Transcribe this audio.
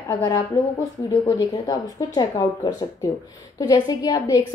अगर आप लोगों को उस वीडियो को देखना है तो आप उसको चेकआउट कर सकते हो। तो जैसे कि आप देख